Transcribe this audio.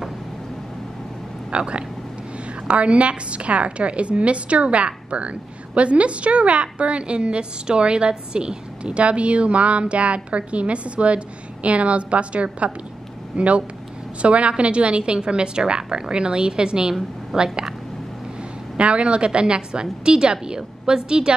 Okay. Our next character is Mr. Ratburn. Was Mr. Ratburn in this story? Let's see. DW, Mom, Dad, Perky, Mrs. Woods, Animals, Buster, Puppy. Nope. So we're not going to do anything for Mr. Ratburn. We're going to leave his name like that. Now we're going to look at the next one. DW. Was DW